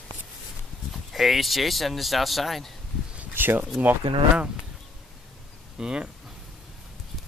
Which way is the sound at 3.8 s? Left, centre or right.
Right.